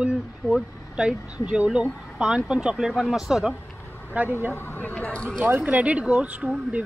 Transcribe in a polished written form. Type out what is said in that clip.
Full pot tight जेवलो. पान पण, चॉकलेट पण मस्त होतं. काय Divya? All credit goes to.